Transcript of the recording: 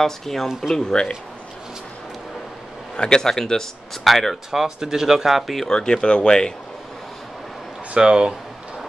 On Blu-ray. I guess I can just either toss the digital copy or give it away. So,